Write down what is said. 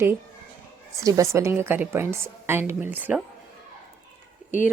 Shri Basavalinga curry points and మిల్స్లో. ఈ